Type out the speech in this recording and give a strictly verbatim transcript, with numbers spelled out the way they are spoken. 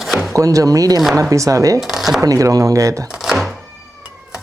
கொஞ்சம் மீடியமான பீஸாகவே கட் பண்ணிக்கிறோங்க வெங்காயத்தை.